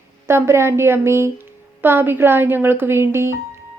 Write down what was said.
തമ്പുരാന്റെ അമ്മേ, പാപികളായ ഞങ്ങൾക്ക് വേണ്ടി.